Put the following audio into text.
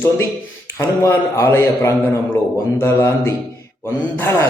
హనుమాన్ ఆలయ ప్రాంగణంలో వందలాది.